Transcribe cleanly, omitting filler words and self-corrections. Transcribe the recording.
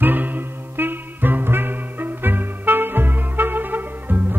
(no speech)